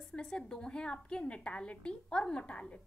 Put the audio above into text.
में से दो हैं आपके नेटालिटी और मोर्टेलिटी।